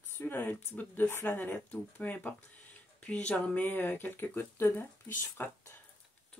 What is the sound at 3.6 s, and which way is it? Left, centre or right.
Speech, left.